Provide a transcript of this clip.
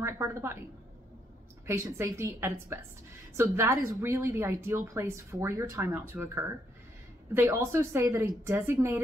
Right part of the body. Patient safety at its best. So that is really the ideal place for your timeout to occur. They also say that a designated